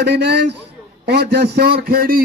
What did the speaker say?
Ordinance और जसौर खेड़ी।